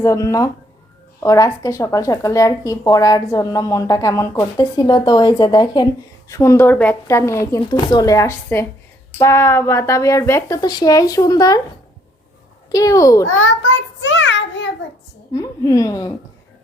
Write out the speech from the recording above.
জন্য ওর আজকে সকাল সকালে আর কি পড়ার জন্য মনটা কেমন করতেছিল, তো এই যে দেখেন সুন্দর ব্যাগটা নিয়ে কিন্তু চলে আসছে। বাবা, তাবিয়ার ব্যাগটা তো সেই সুন্দর, কিউট। ও পড়ছে, আমিও পড়ছি। হুম হুম।